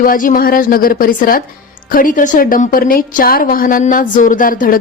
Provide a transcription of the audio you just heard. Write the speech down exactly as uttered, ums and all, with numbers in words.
शिवाजी महाराज नगर परिसरात खडी क्रशर डंपरने चार वाहनांना जोरदार धडक.